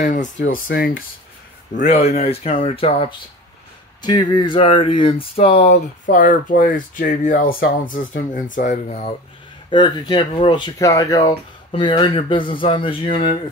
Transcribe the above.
Stainless steel sinks, really nice countertops. TV's already installed, fireplace, JBL sound system inside and out. Eric at Camping World Chicago. Let me earn your business on this unit.